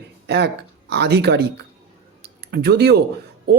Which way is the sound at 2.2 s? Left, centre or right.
Right.